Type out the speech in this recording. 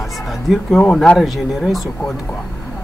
C'est-à-dire qu'on a régénéré ce code, quoi.